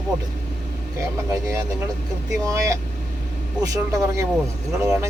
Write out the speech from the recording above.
Pot. Keralam കഴിഞ്ഞ് കഴിഞ്ഞാൽ നിങ്ങൾ കൃത്യമായ ബൂസ്റ്റുകളുടെ പിറകെ പോകുന്നു. നിങ്ങൾ വേണമെങ്കിൽ.